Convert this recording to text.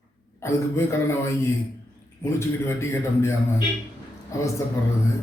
அதுக்கு போய் கடனை வாங்கி முழிச்சுக்கிட்டு வட்டி கட்ட முடியாமல் அவஸ்தைப்படுறது.